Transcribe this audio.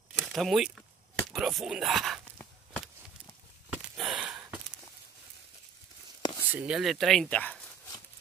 Está muy profunda. Señal de 30.